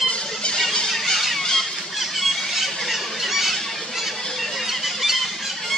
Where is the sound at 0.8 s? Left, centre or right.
Centre.